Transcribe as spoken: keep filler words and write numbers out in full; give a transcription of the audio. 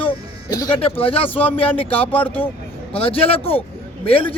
ఎందుకంటే ప్రజాస్వామ్యాన్ని కాపాడుతూ ప్రజలకు మేలు.